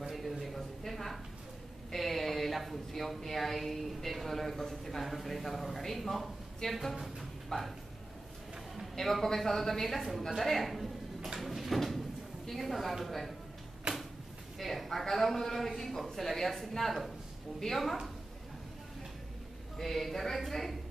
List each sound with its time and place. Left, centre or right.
0.1 s a sound: centre
1.9 s speech: centre
7.4 s a sound: centre
8.9 s speech: centre
11.3 s sliding door: centre
12.4 s a woman's voice: centre
14.6 s a man's voice: centre
19.8 s speech: centre